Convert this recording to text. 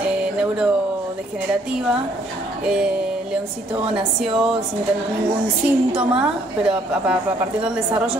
Neurodegenerativa. Leoncito nació sin tener ningún síntoma, pero a partir del desarrollo.